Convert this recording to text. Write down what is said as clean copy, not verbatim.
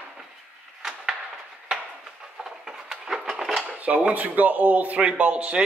So once we've got all three bolts in,